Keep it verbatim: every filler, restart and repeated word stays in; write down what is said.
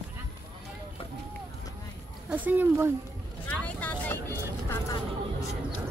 Asan yung buwan? Nanay, tatay ni Papa.